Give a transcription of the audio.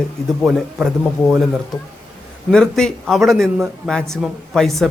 ഇതുപോലെ പ്രതിമ പോലെ നിർത്തും. നിർത്തി അവിടെ നിന്ന് മാക്സിമം പൈസ.